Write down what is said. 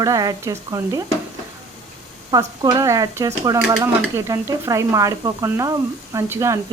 కూడా యాడ్ చేసుకోండి. పసుపు కూడా యాడ్ చేసుకోవడం వల్ల మనకి ఏంటంటే ఫ్రై మాడిపోకుండా మంచిగా అనిపిస్తుంది.